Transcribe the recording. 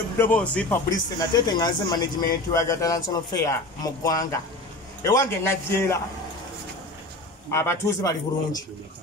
Ddoboozi Publicity Nateete, nga nze management wa International Fair mu ggwanga. Ewange Najjeera abatuuze bali bulungi.